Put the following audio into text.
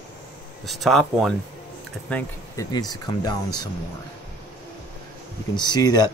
This top one, I think it needs to come down some more. You can see that